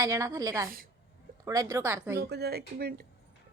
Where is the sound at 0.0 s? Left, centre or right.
Centre.